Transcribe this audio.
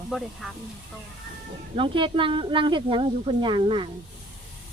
บ่ได้ถามอิหยังต่อค่ะ น้องเค้กนั่งนั่งเฮ็ดหยังอยู่เพิ่นย่างมา